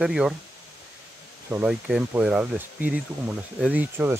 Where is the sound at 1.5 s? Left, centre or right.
Centre.